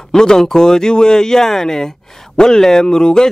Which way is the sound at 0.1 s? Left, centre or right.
Centre.